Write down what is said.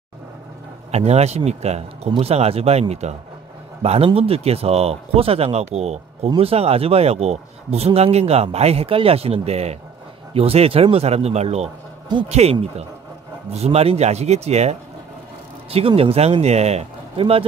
안녕하십니까, 고물상 아즈바입니다. 많은 분들께서 고사장하고 고물상 아즈바이하고 무슨 관계인가 많이 헷갈려 하시는데 요새 젊은 사람들 말로 부캐입니다. 무슨 말인지 아시겠지? 지금 영상은 얼마